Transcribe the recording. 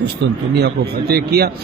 कुस्तुनतुनिया को फतेह किया।